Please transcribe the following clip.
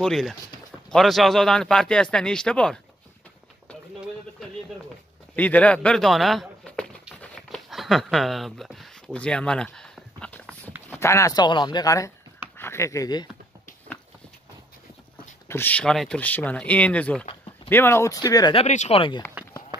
Ko'ringlar. Qora Shahzodani partiyasidan nechta bor? Bunda o'zi bitta lider bor. Lideri bir dona. O'zi ham mana tanasi sog'lomda, qarang. Haqiqiyda. Turishi qarang, turishi mana endi zo'r. Bemalol 30 ta beradi birinchi qoringa.